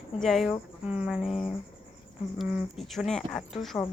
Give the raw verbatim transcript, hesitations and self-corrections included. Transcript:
যাই হোক, মানে পিছনে এত শব্দ।